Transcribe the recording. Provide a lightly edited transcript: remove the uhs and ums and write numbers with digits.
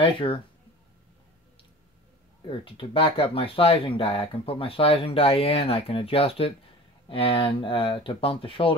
Measure, or to back up my sizing die. I can put my sizing die in, I can adjust it, and to bump the shoulder.